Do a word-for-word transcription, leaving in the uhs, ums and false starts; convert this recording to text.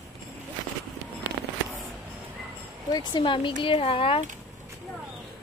Work si Mami Clear, ha? No.